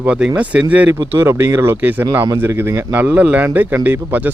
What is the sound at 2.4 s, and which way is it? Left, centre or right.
Speech, right.